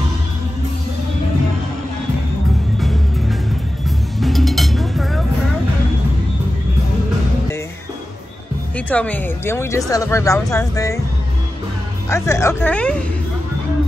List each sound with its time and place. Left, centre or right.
2.8 s music: centre
8.7 s speech: centre
12.1 s speech: centre